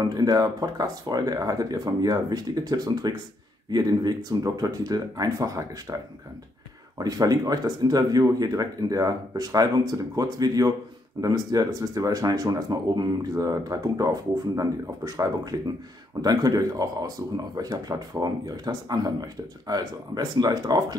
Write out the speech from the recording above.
Und in der Podcast-Folge erhaltet ihr von mir wichtige Tipps und Tricks, wie ihr den Weg zum Doktortitel einfacher gestalten könnt. Und ich verlinke euch das Interview hier direkt in der Beschreibung zu dem Kurzvideo. Und dann müsst ihr, das wisst ihr wahrscheinlich schon, erstmal oben diese drei Punkte aufrufen, dann auf Beschreibung klicken. Und dann könnt ihr euch auch aussuchen, auf welcher Plattform ihr euch das anhören möchtet. Also am besten gleich draufklicken.